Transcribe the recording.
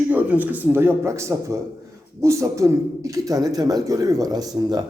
Gördüğünüz kısımda yaprak sapı. Bu sapın iki tane temel görevi var aslında.